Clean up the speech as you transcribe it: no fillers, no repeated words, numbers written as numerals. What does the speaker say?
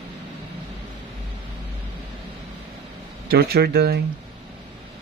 Chur chur day.